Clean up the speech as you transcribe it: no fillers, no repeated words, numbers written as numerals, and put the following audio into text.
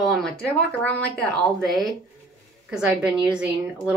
I'm like, did I walk around like that all day? Because I'd been using a little